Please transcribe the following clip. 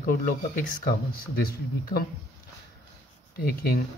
Out log of x common, so this will become, taking